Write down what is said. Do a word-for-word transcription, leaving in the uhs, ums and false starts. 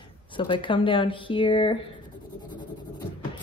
So if I come down here,